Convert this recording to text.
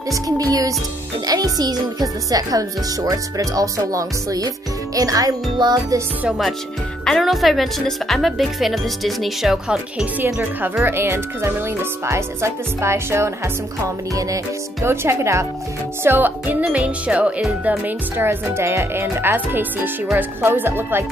This can be used in any season because the set comes with shorts, but it's also long sleeve. And I love this so much. I don't know if I mentioned this, but I'm a big fan of this Disney show called K.C. Undercover, and because I'm really into spies, it's like the spy show and it has some comedy in it. So go check it out. So in the main show, the main star is Zendaya, and as K.C., she wears clothes that look like